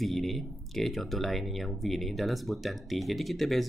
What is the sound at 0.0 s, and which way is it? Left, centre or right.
Speech, centre.